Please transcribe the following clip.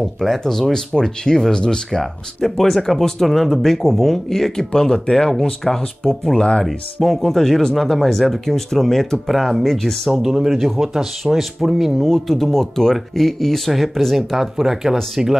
Completas ou esportivas dos carros. Depois acabou se tornando bem comum e equipando até alguns carros populares. Bom, o contagiros nada mais é do que um instrumento para a medição do número de rotações por minuto do motor, e isso é representado por aquela sigla.